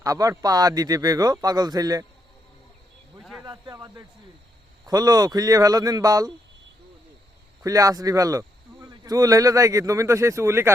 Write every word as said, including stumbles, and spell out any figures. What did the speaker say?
আবার পা দিতে পেগো পাগল ছেলে। খোলো, খুলিয়ে ফেলো দিন বাল, খুলে আসরি ফেলো। চুল হইলে যাই কি, তুমি তো সেই চুলই।